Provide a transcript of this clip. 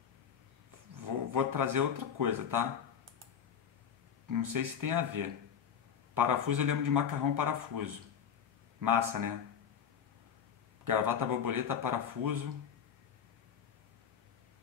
Vou trazer outra coisa, tá? Não sei se tem a ver. Parafuso eu lembro de macarrão parafuso. Massa, né? Gravata borboleta, parafuso.